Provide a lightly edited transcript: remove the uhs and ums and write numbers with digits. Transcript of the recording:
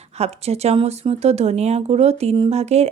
Half চা চামচ মতো ধনিয়া গুঁড়ো, 3 ভাগের।